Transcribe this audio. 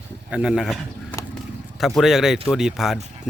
อันนั้นนะครับ ถ้าผู้ใดอยากได้ตัวดีดผา